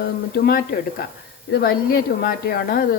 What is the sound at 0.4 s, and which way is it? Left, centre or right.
A woman's voice, left.